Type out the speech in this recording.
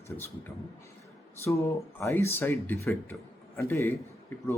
తెలుసుకుంటాము. So eye sight defect అంటే ఇప్పుడు.